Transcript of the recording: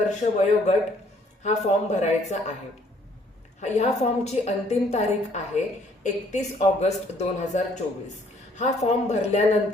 वर्ष वयोगट हा फॉर्म भरायचा आहे. ह्या फॉर्मची अंतिम तारीख आहे 31 ऑगस्ट 2024. हा फॉर्म भरल्यानंतर.